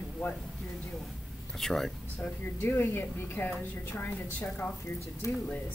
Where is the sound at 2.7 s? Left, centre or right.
Left.